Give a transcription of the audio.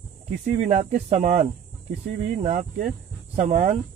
किसी भी नाप के समान, किसी भी नाप के समान।